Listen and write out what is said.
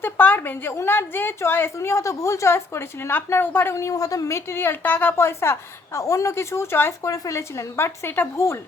পারবেন যে উনার যে চয়েস, উনি হয়তো ভুল চয়েস করেছিলেন আপনার ওভারে, উনি হয়তো মেটেরিয়াল, টাকা পয়সা, অন্য কিছু চয়েস করে ফেলেছিলেন, বাট সেটা ভুল।